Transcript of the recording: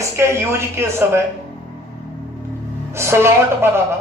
इसके यूज के समय स्लॉट बनाना।